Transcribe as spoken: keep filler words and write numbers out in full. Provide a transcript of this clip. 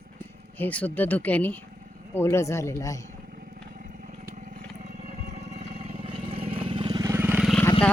हे सुद्धा धुक्याने ओलं झालेलं आहे. आता.